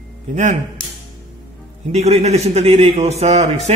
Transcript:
Ganyan. Hindi ko rin inalis yung daliri ko sa reset.